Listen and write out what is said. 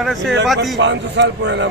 से बाती 500 साल पुराना।